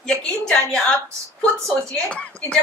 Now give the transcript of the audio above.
यकीन जानिए, आप खुद सोचिए कि जब।